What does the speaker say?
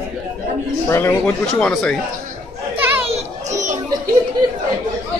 Bradley, what you want to say? Thank you.